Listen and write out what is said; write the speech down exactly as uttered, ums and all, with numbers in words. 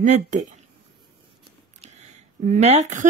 عندنا D. Mercredi.